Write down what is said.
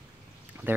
There.